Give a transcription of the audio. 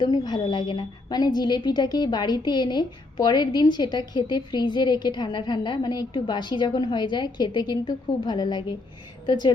একদমই ভালো লাগে না। মানে জিলেপিটাকে বাড়িতে এনে পরের দিন সেটা খেতে ফ্রিজে রেখে ঠান্ডা ঠান্ডা, মানে একটু বাসি যখন হয়ে যায়, খেতে কিন্তু খুব ভালো লাগে। তো।